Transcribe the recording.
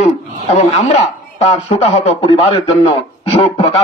এবং আমরা তার শোকাহত পরিবারের জন্য শোক প্রকাশ।